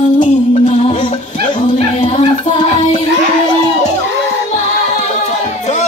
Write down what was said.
Luga o le afai.